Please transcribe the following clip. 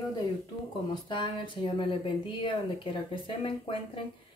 De YouTube, ¿cómo están? El Señor me les bendiga donde quiera que se me encuentren.